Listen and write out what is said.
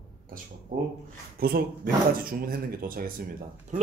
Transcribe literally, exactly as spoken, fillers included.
다시 받고 부속 몇 가지 주문했는 게 도착했습니다.